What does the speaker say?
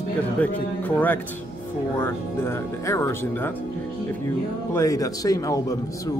Because it basically correct for the errors in that. If you play that same album through